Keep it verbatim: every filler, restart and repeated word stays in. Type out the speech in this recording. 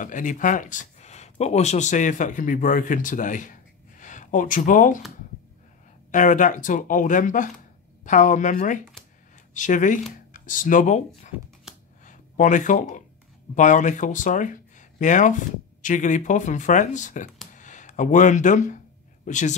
Of any packs, but we shall see if that can be broken today. Ultra Ball, Aerodactyl Old Ember, Power Memory, Chivy, Snubbull, Bonicle, Bionicle, sorry, Meowth, Jigglypuff and Friends, a Wormadam, which is